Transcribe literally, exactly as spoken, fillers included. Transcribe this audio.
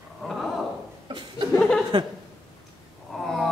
Oh.